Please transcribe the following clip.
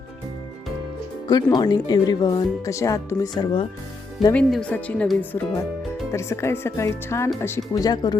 Good morning everyone, कसे आहात तुम्ही सर्व? नवीन दिवसाची नवीन सुरुवात. तर सकाळी सकाळी छान अशी पूजा करून.